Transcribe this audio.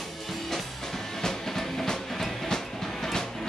(no speech)